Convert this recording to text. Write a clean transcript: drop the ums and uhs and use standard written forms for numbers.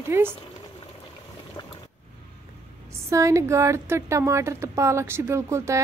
أسۍ۔ سانہِ گاڈٕ تہٕ ٹماٹر تہٕ پالک چھِ بالکل تیار۔